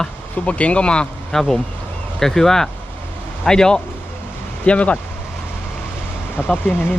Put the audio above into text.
ซุปเปอร์เก๋งก็มา ครับผม ก็คือว่า ไอเดี๋ยว เตรียมไว้ก่อน stop เพียงแค่นี้